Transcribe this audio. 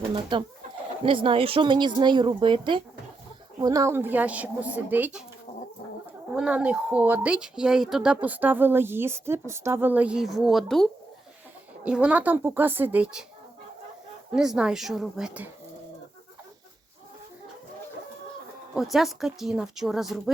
Вона там, не знаю, що мені з нею робити. Вона он в ящику сидить. Вона не ходить. Я їй туди поставила їсти, поставила їй воду. І вона там поки сидить. Не знаю, що робити. Оця скотіна вчора зробила.